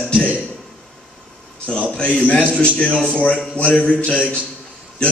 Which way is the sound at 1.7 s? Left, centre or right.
Left.